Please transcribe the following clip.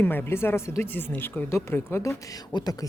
Меблі зараз ідуть зі знижкою. До прикладу, отакий.